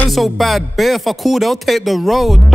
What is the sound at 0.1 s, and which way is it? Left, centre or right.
Speech, centre.